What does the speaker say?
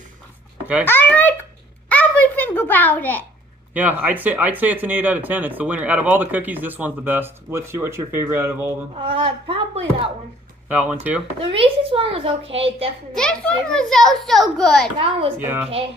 Okay. I like everything about it. Yeah, I'd say it's an 8 out of 10. It's the winner. Out of all the cookies, this one's the best. What's your favorite out of all of them? Probably that one. That one too? The Reese's one was okay. Definitely. This one was also good. That one was okay.